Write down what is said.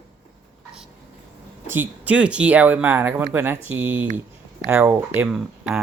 ชื่อ TLMR นะครับเพื่อนๆนะ TLMR